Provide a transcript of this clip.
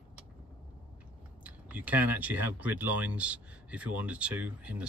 You can actually have grid lines if you wanted to in the